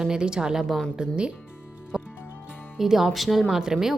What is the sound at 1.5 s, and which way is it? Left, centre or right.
Music, left.